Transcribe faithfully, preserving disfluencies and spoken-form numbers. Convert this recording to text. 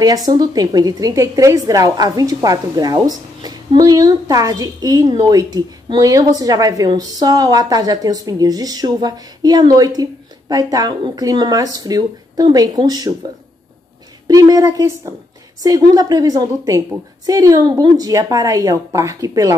Variação do tempo entre trinta e três graus a vinte e quatro graus, manhã, tarde e noite. Manhã você já vai ver um sol, à tarde já tem os pinguinhos de chuva e à noite vai estar um clima mais frio, também com chuva. Primeira questão. Segundo a previsão do tempo, seria um bom dia para ir ao parque pela